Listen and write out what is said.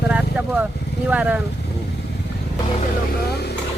त्रासचं निवारण. लोक.